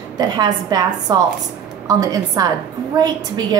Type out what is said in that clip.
that has bath salts on the inside. Great to be